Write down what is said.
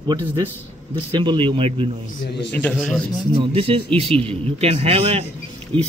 What is this? This symbol you might be knowing. Interference? No, this is ECG. You can have a